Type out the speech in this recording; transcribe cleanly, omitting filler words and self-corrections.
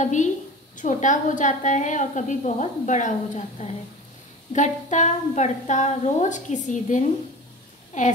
कभी छोटा हो जाता है और कभी बहुत बड़ा हो जाता है। घटता बढ़ता रोज किसी दिन।